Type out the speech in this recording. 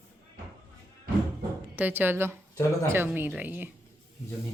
તો ચલો. ચલો તાણ. જમી લઈએ. જમી.